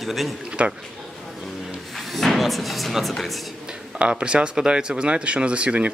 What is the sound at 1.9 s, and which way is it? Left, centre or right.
Speech, centre.